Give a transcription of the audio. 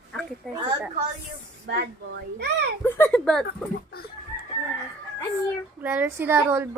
Akyat tayo sa taas. I'll call you bad boy. But, I'm here. Lalo sila roll.